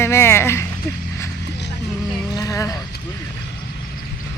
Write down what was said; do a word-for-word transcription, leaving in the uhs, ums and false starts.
แม่ อืมนะคะ